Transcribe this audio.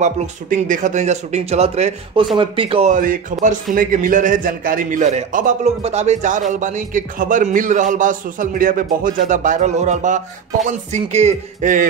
आप लोग शूटिंग देखत रहे, जब शूटिंग चलत रहे उस समय पिक और ये खबर सुने के मिल रहे, जानकारी मिल रहे। अब आप लोग बतावे जा रहल बानी कि खबर मिल रहल बा, सोशल मीडिया पे बहुत ज्यादा वायरल हो रहल बा पवन सिंह के।